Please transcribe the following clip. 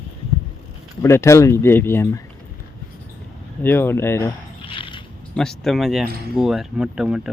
આપણે ઠલવી દેવી એમાં. જો ડાયરો, મસ્ત મજાનો ગુવાર, મોટો મોટો.